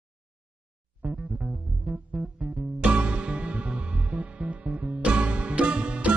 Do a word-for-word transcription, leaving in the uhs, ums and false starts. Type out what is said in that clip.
(no speech)